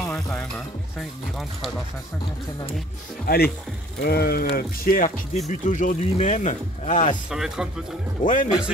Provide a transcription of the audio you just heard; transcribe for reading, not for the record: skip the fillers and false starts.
Hein, quand même, hein. Il rentre dans sa 50e année. Allez, Pierre qui débute aujourd'hui même. Ah, ça va être un peu tendu. Ouais, mais.